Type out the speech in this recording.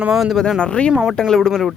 வந்து பார்த்தீங்கன்னா நிறைய மாவட்டங்களில் விடுமுறை.